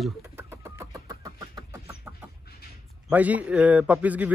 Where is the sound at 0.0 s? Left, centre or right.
Centre.